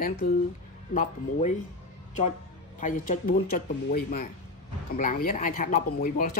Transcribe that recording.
គឺ16ចុចប្រហែលជាចុច4.6បាទកម្លាំងវាអាចថា16វ៉ុល។